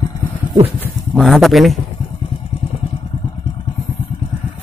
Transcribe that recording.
Mantap ini.